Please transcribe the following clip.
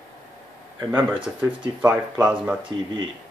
Remember, it's a 55 plasma TV.